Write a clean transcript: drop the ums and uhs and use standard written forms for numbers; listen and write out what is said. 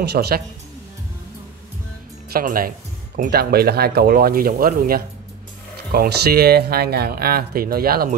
Sò sắt rất là nặng, cũng trang bị là hai cầu loa như dòng S luôn nha. Còn CE 2000A thì nó giá là.